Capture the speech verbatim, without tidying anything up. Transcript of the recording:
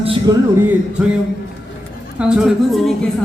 식을 우리 정영 강훈철 군수님께서.